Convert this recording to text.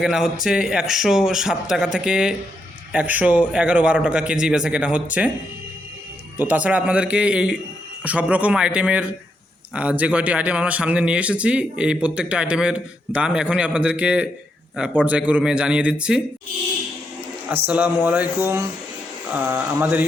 কেনা হচ্ছে 107 টাকা থেকে 111-12 টাকা কেজি বেচা কেনা হচ্ছে। তো তাছাড়া আপনাদেরকে এই সব রকম আইটেমের যে কয়টি আইটেম আমরা সামনে নিয়ে এসেছি, এই প্রত্যেকটা আইটেমের দাম এখনই আপনাদেরকে পর্যায়ক্রমে জানিয়ে দিচ্ছি। আসসালামু আলাইকুম। আমাদের।